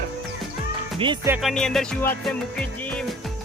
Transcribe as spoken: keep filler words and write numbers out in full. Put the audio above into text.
વીસ સેકન્ડની અંદર. શું વાત છે મુકેશજી!